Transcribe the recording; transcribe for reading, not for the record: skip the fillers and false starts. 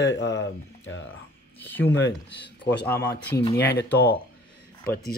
Humans. Of course, I'm on Team Neanderthal, but these